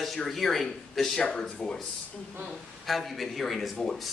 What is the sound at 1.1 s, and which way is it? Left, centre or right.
Speech, centre.